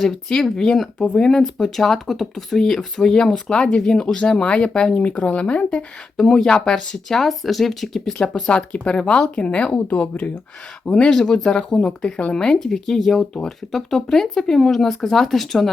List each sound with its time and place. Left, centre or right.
0.0 s speech: centre
0.9 s speech: left
1.2 s speech: centre
4.9 s speech: left
6.1 s speech: centre
8.4 s speech: left
9.9 s speech: left
10.8 s speech: left
11.1 s speech: centre